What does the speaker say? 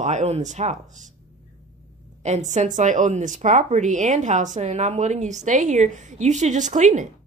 I own this house. And since I own this property and house and I'm letting you stay here, you should just clean it.